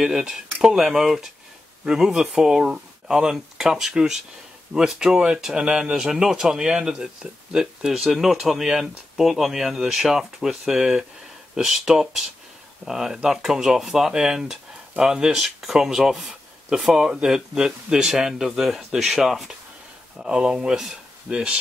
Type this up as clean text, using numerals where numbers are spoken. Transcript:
Pull them out, remove the four Allen capscrews, withdraw it, and then there's a nut on the end of there's a nut on the end, bolt on the end of the shaft with the stops. That comes off that end, and this comes off this end of the shaft along with this.